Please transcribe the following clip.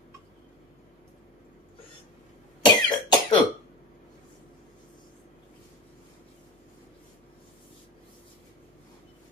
(no speech)